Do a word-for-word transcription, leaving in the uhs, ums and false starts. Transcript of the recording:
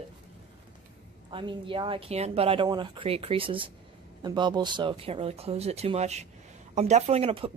I mean, yeah, I can, but I don't want to create creases and bubbles, so I can't really close it too much. I'm definitely going to put